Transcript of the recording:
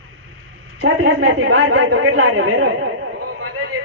36 માંથી 12 જાય તો કેટલા રે ભેરો? માતાજી.